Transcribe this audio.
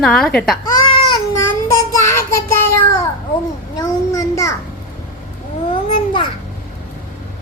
നാളെ കെട്ടാം.